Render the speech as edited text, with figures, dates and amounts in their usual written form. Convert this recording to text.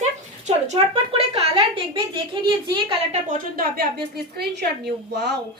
চলো ঝটপট করে কালার দেখবে, দেখে নিয়ে যে কালারটা পছন্দ হবে অবভিয়াসলি স্ক্রিনশট নিও। ওয়াও।